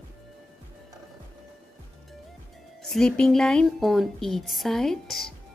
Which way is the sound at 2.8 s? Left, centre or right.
Centre.